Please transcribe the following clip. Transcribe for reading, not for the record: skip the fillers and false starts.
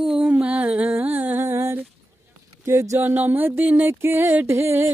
कुमार के जन्मदिन के ढेर।